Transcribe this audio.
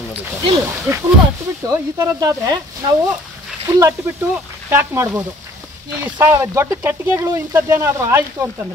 ಇಲ್ಲ, ಈ ಫುಲ್ ಹಟ್ಬಿಟ್ಟು ಈ ಥರದ್ದಾದರೆ ನಾವು ಫುಲ್ ಹಟ್ಬಿಟ್ಟು ಪ್ಯಾಕ್ ಮಾಡ್ಬೋದು. ಈ ದೊಡ್ಡ ಕಟ್ಟಿಗೆಗಳು ಇಂಥದ್ದೇನಾದರೂ ಆಯಿತು ಅಂತಂದರೆ.